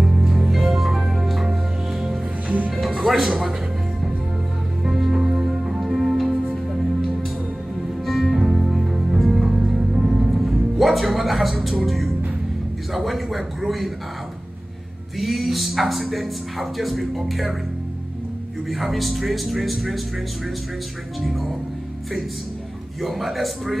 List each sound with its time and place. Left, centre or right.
0.0 s music: centre
2.4 s music: right
3.0 s music: centre
4.8 s music: centre
8.0 s music: centre
9.6 s music: centre
12.9 s a man's voice: centre
15.1 s speech: centre
18.7 s speech: centre
21.2 s speech: centre
22.9 s speech: centre